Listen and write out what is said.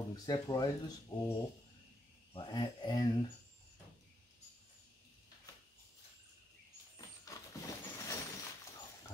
Separators or and.